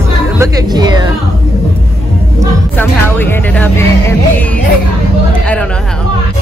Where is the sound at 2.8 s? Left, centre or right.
Centre.